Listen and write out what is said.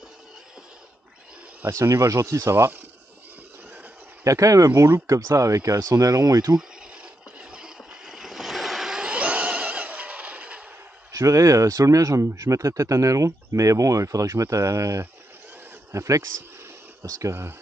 Ah, si on y va gentil, ça va. Il y a quand même un bon look comme ça avec son aileron et tout. Je verrai, sur le mien, je mettrai peut-être un aileron. Mais bon, il faudra que je mette un flex. Parce que.